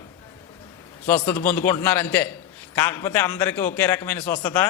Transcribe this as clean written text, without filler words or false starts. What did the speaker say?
స్వస్థత పొందుకుంటున్నారు అంతే. కాకపోతే అందరికీ ఒకే రకమైన స్వస్థత.